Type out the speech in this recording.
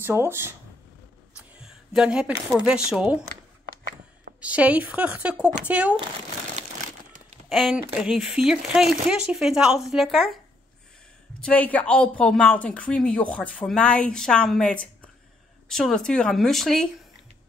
Saus. Dan heb ik voor Wessel zeevruchtencocktail en rivierkreeftjes. Die vindt hij altijd lekker. 2 keer Alpro malt en creamy yoghurt voor mij. Samen met Zonnatura muesli.